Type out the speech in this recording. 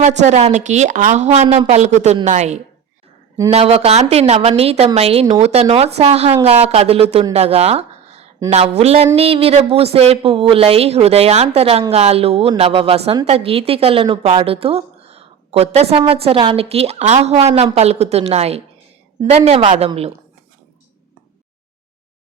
సంవత్సరానికి ఆహ్వానం పలుకుతున్నాయి. నవకాంతి నవనీతమై నూతనోత్సాహంగా కదులుతుండగా నవ్వులన్నీ విరబూసే పువ్వులై హృదయాంతరంగాలు నవ వసంత గీతికలను పాడుతూ కొత్త సంవత్సరానికి ఆహ్వానం పలుకుతున్నాయి. ధన్యవాదములు.